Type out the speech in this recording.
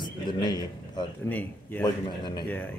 The knee. The knee, yeah. Ligament in the knee. Yeah.